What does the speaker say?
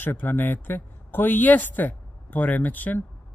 Planete, koji jeste poremećen.